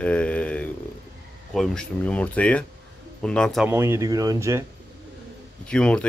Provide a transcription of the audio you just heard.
koymuştum yumurtayı. Bundan tam 17 gün önce iki yumurta.